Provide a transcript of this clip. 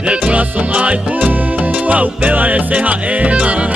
Del corazón ahayhu ha upévare che ha'éma.